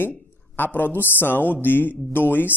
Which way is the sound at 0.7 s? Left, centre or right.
Left.